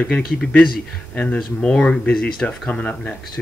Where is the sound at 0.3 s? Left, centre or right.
Centre.